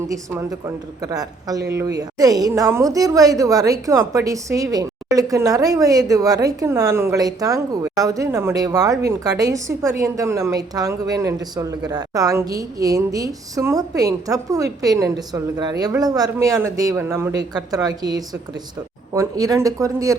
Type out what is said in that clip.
சுமந்து கொண்டிருக்கிறார். அல்லேலூயா. இதை நான் முதிர் வயது வரைக்கும் அப்படி செய்வேன். உங்களுக்கு நரை வயது வரைக்கும் நான் உங்களை தாங்குவேன். அதாவது நம்முடைய வாழ்வின் கடைசி பரியந்தம் நம்மை தாங்குவேன் என்று சொல்லுகிறார். தாங்கி ஏந்தி சுமப்பேன், தப்பு வைப்பேன் என்று சொல்லுகிறார். எவ்வளவு அருமையான தேவன் நம்முடைய கர்த்தராகிய இயேசு கிறிஸ்து. 2 கொரிந்தியர்.